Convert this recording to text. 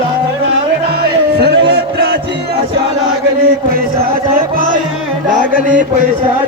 लागणार नाही. सर्वत्राची आशा लागली पैशाच्या पायी, लागली पैशा.